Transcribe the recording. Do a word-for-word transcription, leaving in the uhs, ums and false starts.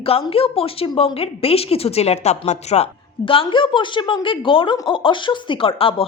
গাঙ্গেয় পশ্চিমবঙ্গের বেশ কিছু জেলার তাপমাত্রা। গাঙ্গেয় পশ্চিমবঙ্গে গরম ও অস্বস্তিকর আবহাওয়া।